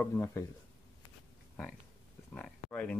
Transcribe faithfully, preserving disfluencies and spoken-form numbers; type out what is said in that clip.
Rubbed in our faces. Nice. It's nice. Right, and